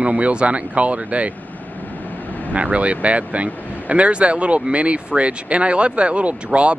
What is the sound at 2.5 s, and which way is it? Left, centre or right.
Speech, right.